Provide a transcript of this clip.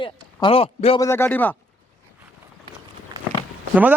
હાલો, બે બધા ગાડીમાં. જમાદાર.